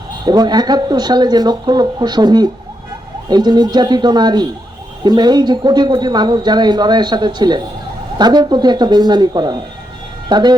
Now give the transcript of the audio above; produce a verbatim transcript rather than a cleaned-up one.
এবং একাত্তর সালে যে লক্ষ লক্ষ শহীদ, এই যে নির্যাতিত নারী কিংবা এই যে কোটি কোটি মানুষ যারা এই লড়াইয়ের সাথে ছিলেন, তাদের প্রতি একটা বেইমানি করা হয়। তাদের।